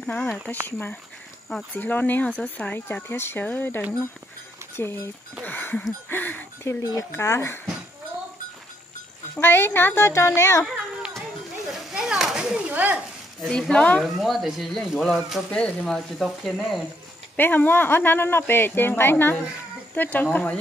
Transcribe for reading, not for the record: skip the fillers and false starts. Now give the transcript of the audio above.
Nó là ta chỉ mà chỉ lo nè họ số sai chả thiết sợ đừng nó chị thì lì cả ngay nó tôi cho nè chỉ lo mua thì chỉ yên vô là cho bé thì mà chỉ tao khiên nè bé không mua ở nó bé trên cái nó tôi cho.